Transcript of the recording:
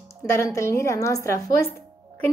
Dar întâlnirea noastră a fost când